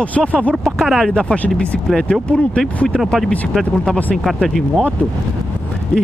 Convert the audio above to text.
Eu sou a favor pra caralho da faixa de bicicleta. Eu por um tempo fui trampar de bicicleta quando tava sem carta de moto. E